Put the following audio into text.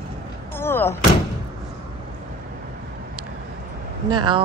Ugh. Now